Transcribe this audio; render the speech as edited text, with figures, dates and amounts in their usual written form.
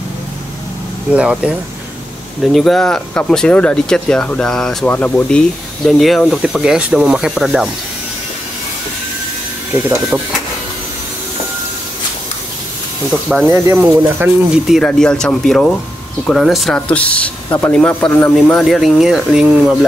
Ini layoutnya. Dan juga kap mesinnya udah dicat ya, udah sewarna body. Dan dia untuk tipe GX sudah memakai peredam. Oke, kita tutup. Untuk bannya dia menggunakan GT Radial Champiro, ukurannya 185/65, dia ringnya ring 15.